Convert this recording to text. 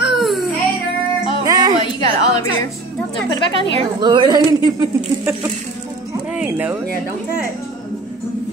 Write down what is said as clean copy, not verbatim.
Hater. Oh, Noah, you got it all over here. No, put it back on here. Oh, Lord, I didn't even know. I ain't know. Yeah, don't touch.